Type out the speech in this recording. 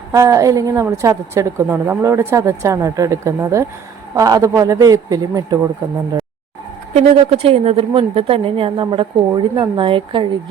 അല്ലെങ്കിൽ നമ്മൾ ചതച്ചെടുക്കുന്നുണ്ട്. നമ്മളിവിടെ ചതച്ചാണ് കേട്ടോ എടുക്കുന്നത്. അതുപോലെ വേപ്പിലും ഇട്ട് കൊടുക്കുന്നുണ്ട്. പിന്നെ ഇതൊക്കെ ചെയ്യുന്നതിന് മുൻപ് തന്നെ ഞാൻ നമ്മുടെ കോഴി നന്നായി കഴുകി.